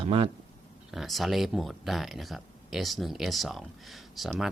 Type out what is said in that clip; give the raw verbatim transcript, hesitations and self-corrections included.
ามารถ slave mode ได้นะครับ เอส หนึ่ง เอส สอง สามารถ